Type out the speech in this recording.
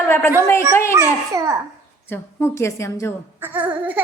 આપણે ગમે એ કહીને. જો હું કહે છે આમ જુઓ.